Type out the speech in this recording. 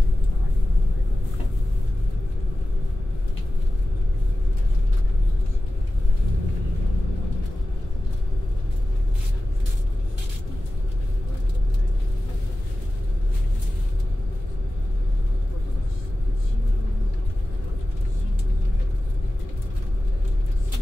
(no speech)